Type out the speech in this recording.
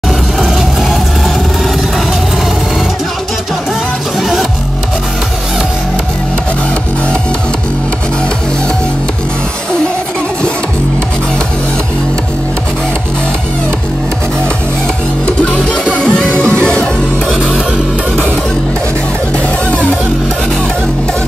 (no speech)